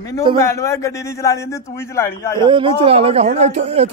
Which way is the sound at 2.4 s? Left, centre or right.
Centre.